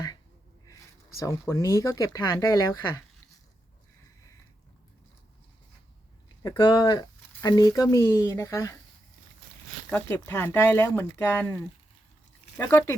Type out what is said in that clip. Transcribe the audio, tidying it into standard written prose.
สองผลนี้ก็เก็บทานได้แล้วค่ะ แล้วก็อันนี้ก็มีนะคะ ก็เก็บทานได้แล้วเหมือนกัน แล้วก็ติด